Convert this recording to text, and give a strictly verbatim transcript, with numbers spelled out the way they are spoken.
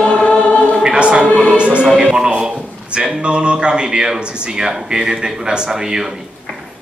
皆さん、この捧げ物を全能の神である父が受け入れてくださるように。